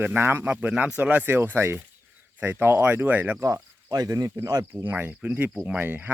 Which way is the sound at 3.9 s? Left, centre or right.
Right.